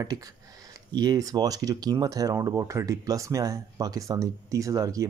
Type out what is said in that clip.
ये इस वॉच की जो कीमत है राउंड अबाउट 30 plus में आया है, पाकिस्तानी 30,000 की है।